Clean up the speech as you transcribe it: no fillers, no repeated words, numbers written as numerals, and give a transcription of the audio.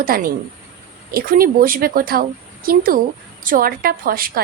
নেই। এখুনি বসবে কোথাও, কিন্তু চরটা ফসকা।